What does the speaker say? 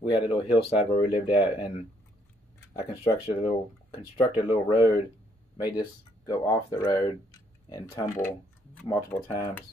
We had a little hillside where we lived at, and I constructed a little road, made this go off the road and tumble multiple times.